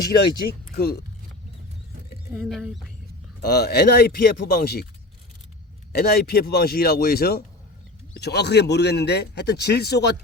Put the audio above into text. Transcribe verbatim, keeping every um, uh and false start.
방식이라 했지? 그 NIP. 어, 엔아이피에프 방식. 엔아이피에프 방식이라고 해서 정확하게 모르겠는데 하여튼 질소가.